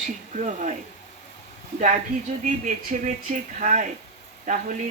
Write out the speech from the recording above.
শীঘ্র হয়। গাভী যদি বেছে বেছে খায় তাহলে।